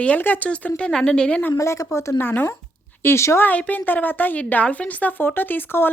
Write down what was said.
Real గా చూస్తుంటే నన్ను నేనే నమ్మలేకపోతున్నాను. ఈ షో అయిపోయిన తర్వాత ఈ డాల్ఫిన్స్ తో ఫోటో తీసుకోవాలి.